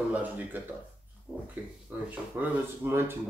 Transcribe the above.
La judecător. Ok, nu e nicio problemă, zic, mă întind.